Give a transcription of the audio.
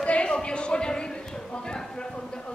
Здесь и выходим. On the